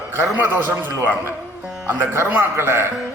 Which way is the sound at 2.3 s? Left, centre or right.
Right.